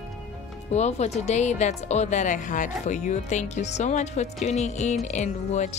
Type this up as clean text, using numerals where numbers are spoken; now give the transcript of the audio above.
Well, for today, that's all that I had for you. Thank you so much for tuning in and watching.